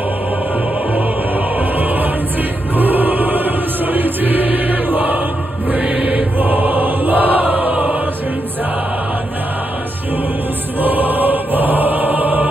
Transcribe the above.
Душу й тіло ми положим за нашу свободу.